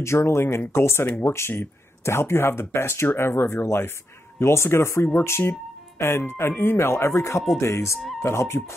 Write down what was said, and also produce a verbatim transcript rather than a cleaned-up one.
Journaling and goal setting worksheet to help you have the best year ever of your life. You'll also get a free worksheet and an email every couple days that'll help you.